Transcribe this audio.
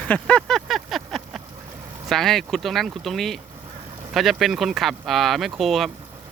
สั่งให้ขุดตรงนั้นขุดตรงนี้ เขาจะเป็นคนขับแมคโครครับ